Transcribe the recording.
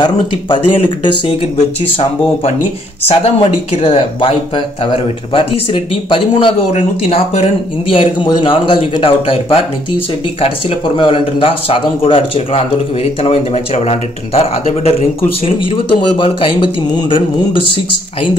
217 கிட்ட சேகட் வச்சு சம்பவம் பண்ணி சதம் அடிக்கிற வாய்ப்பை தவற விட்டிருப்பார். நிதிஷ் ரெட்டி 13வது ஓவரில் 140 ரன் இந்தியா இருக்கும்போது 4வது விக்கெட் அவுட் ஆயிருப்பார். நிதிஷ் ரெட்டி கடைசியில் பொறுமையாக விளையாண்டுருந்தா சதம் கூட அடிச்சிருக்கலாம். அந்த அளவுக்கு வெறித்தனமாக இந்த மேட்சில் விளையாண்டுட்டு இருந்தார். அதை விட ரிங்கு சிங் 29 பாலுக்கு 53 ரன், 3 சிக்ஸ், 5.